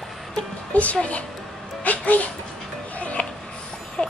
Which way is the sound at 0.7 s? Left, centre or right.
Left.